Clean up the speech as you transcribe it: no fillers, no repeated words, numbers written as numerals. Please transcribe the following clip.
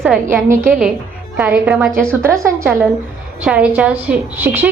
Sir यांनी केले. कार्यक्रमाचे सूत्रसंचालन शाळेच्या शिक्षिका.